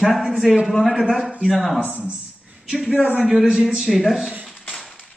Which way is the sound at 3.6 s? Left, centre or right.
Centre.